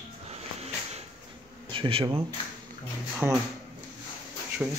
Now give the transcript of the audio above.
شوي شباب، حماد شوي.